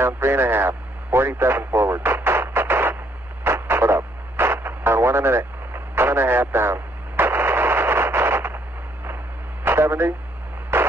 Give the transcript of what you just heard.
Down 3.5, 47 forward. Put up. Down 1.5 down. 70.